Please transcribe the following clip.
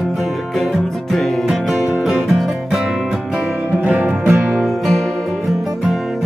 Here comes the train. It goes.